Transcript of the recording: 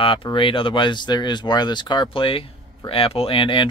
Operate. Otherwise, there is wireless CarPlay for Apple and Android.